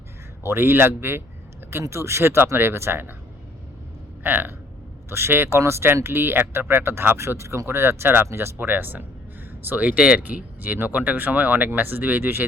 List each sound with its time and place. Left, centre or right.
0.4 s speech: right
1.8 s speech: right
4.2 s speech: right
5.0 s speech: right